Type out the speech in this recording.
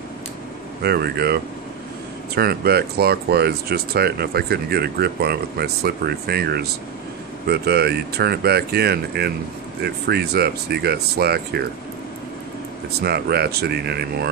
There we go. Turn it back clockwise just tight enough. I couldn't get a grip on it with my slippery fingers. But you turn it back in and it frees up, so you got slack here. It's not ratcheting anymore.